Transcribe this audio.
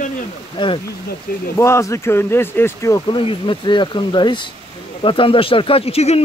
Evet. Boğazlı köyündeyiz. Eski okulun 100 metre yakındayız. Vatandaşlar kaç? 2 gün.